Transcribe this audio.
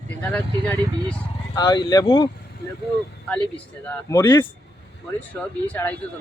ঝিঙ্গা শাক 3 আড়ি 20। আর লেবু? লেবু আলি 20 টাকা। মরিচ? মরিচ 120, 250।